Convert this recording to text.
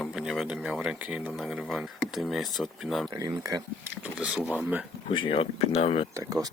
Bo nie będę miał ręki do nagrywania. W tym miejscu odpinamy linkę, tu wysuwamy, później odpinamy te kostki.